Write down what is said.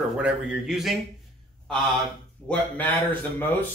Or whatever you're using. What matters the most